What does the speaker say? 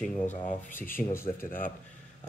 Shingles off, see shingles lifted up.